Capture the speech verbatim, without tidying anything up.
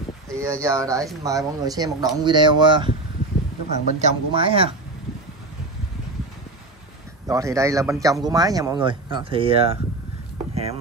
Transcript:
Thì giờ Đại xin mời mọi người xem một đoạn video cái phần bên trong của máy ha. Rồi thì đây là bên trong của máy nha mọi người. Đó, thì hẹn.